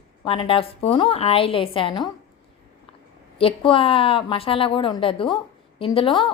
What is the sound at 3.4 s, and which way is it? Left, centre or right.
A woman's voice, left.